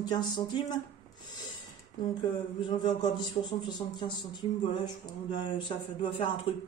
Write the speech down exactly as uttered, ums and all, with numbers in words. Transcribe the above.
Centimes. Donc euh, vous enlevez encore dix pour cent de soixante-quinze centimes, voilà, je crois, ça doit faire un truc.